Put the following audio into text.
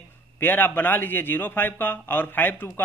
Pair आप बना लीजिए 0 5 का और 5 2 का।